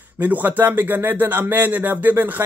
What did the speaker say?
מנוחתם בגן עדן אמן. להבדיל בין חיים.